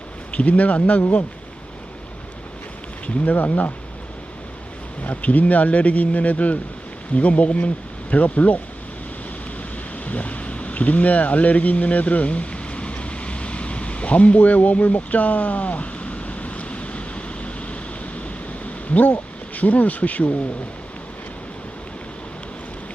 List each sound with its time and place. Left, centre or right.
0.3 s speech: left
3.2 s speech: left
5.0 s speech: left
10.1 s boat: left
18.6 s speech: left